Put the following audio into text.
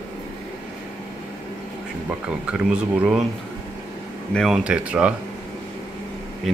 Şimdi bakalım. Kırmızı burun, neon tetra.